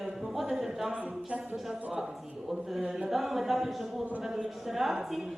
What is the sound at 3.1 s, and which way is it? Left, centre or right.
A woman's voice, centre.